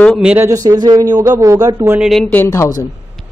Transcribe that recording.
मेरा जो sales revenue होगा वो होगा 210,000।